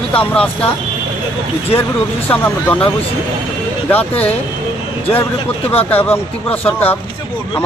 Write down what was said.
আমরা আজকে জেআরবির অফিসের সামনে আমরা ধর্নায় বসি, যাতে জেআরবিটি কর্তৃপক্ষ এবং ত্রিপুরা সরকার।